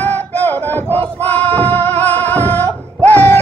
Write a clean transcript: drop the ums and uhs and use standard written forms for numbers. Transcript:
Beautiful smile.